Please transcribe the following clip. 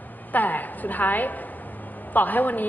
แต่สุดท้าย ต่อให้วันนี้